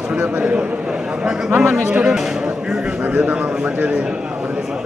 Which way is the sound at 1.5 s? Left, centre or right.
Right.